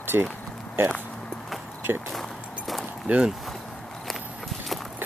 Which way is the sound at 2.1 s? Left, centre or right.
Centre.